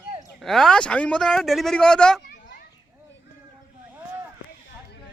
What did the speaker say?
হ্যাঁ, স্বামীর মতন একটা ডেলিভারি করো তো।